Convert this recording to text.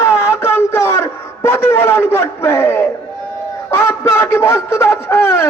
আকাঙ্ক্ষার প্রতিফলন ঘটবে। আপনারা কি প্রস্তুত আছেন?